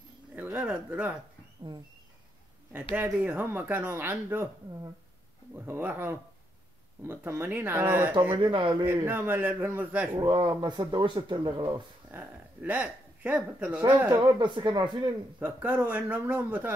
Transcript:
الغرض رحت أتابي، هم كانوا عنده وروحوا ومطمنين على مطمنين عليه ابنهم اللي في المستشفى. وما صدقوش التلغراف. لا، شافوا التلغراف. شافوا التلغراف بس كانوا عارفين ان فكروا انهم بتوع.